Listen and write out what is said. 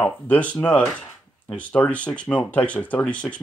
Now, this nut is 36 mil, it takes a 36